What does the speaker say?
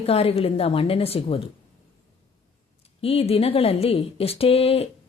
ಅಧಿಕಾರಿಗಳಿಂದ ಮನ್ನಣೆ ಸಿಗುವುದು. ಈ ದಿನಗಳಲ್ಲಿ ಎಷ್ಟೇ.